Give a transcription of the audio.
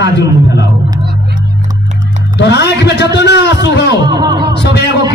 जुल्म भेला हो। तोर आंख में जतना आंसू हो सब एगो।